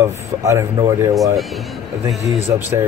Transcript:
I have no idea what. I think he's upstairs.